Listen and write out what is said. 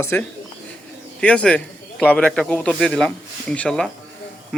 আছে, ঠিক আছে, ক্লাবের একটা কবুতর দিয়ে দিলাম ইনশাল্লাহ।